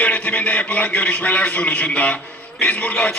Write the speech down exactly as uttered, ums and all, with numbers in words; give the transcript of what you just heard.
Yönetiminde yapılan görüşmeler sonucunda biz burada.